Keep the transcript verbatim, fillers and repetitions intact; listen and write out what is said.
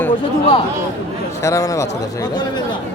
সেরা মানে বাচ্চা দর্শক এটা।